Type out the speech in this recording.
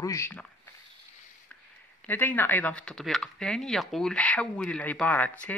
لدينا أيضا في التطبيق الثاني يقول حول العبارة.